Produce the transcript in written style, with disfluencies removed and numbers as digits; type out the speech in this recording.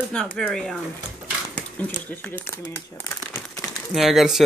It's not very interested. She just give me a chip. Yeah, I gotta say.